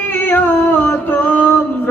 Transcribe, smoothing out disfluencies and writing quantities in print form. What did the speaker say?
তোমরা।